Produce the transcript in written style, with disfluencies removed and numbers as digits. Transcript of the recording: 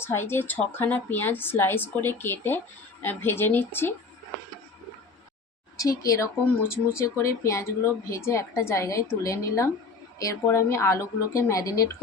সাইজে ছখানা পেঁয়াজ স্লাইস করে কেটে ভেজে নিচ্ছি। ঠিক এরকম মুচমুচে করে পেঁয়াজগুলো ভেজে একটা জায়গায় তুলে নিলাম। এরপর আমি আলুগুলোকে ম্যারিনেট।